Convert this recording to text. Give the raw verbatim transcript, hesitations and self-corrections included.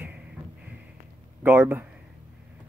Garb.